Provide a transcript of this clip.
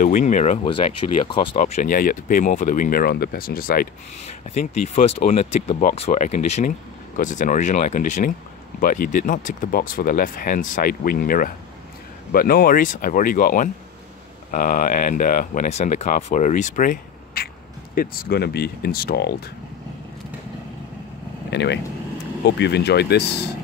The wing mirror was actually a cost option. Yeah, you had to pay more for the wing mirror on the passenger side. I think the first owner ticked the box for air conditioning because it's an original air conditioning, but he did not tick the box for the left-hand side wing mirror. But no worries, I've already got one. And when I send the car for a respray, it's gonna be installed. Anyway, hope you've enjoyed this.